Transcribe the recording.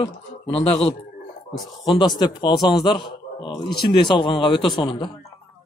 Мындай кылып Honda Step алсаңыздар, ичинде эс алганга өтө сонун да.